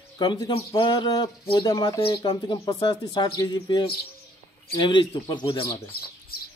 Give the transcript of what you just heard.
कम से कम पर पौधा माथे कम से कम 50 થી 60 KG pay average तो पर पौधा माथे।